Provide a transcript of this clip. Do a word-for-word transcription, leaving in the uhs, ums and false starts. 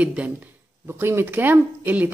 جدا. بقيمة كام؟ اللي.